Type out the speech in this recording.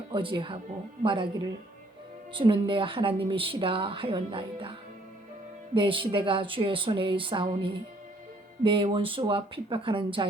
의지하고 말하기를 주는 내 하나님이시라 하였나이다. 내 시대가 주의 손에 있사오니 내 원수와 핍박하는 자의.